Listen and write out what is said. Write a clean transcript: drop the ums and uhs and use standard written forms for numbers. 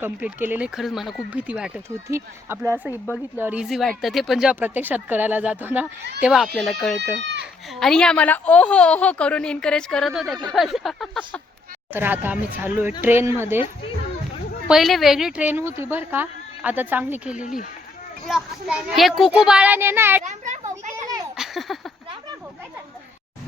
Complete केलेले. खरंच मला खूप भीती वाटत होती. आपलं असं बघितल्यावर इझी वाटतं ते, पण जेव्हा प्रत्यक्षात करायला जातो ना, तेव्हा आपल्याला कळतं. आणि ह्या मला ओहो ओहो करून एनकरेज करत होत्या केव्हा. तर आता आम्ही चाललो आहे ट्रेनमध्ये. पहिले वेगळी ट्रेन होती बरं का, आता चांगली केलेली. हे कुकू बाळाने ना.